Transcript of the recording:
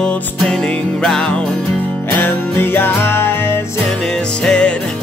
Spinning round, and the eyes in his head.